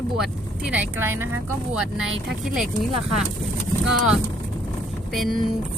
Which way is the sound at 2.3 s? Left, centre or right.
Centre.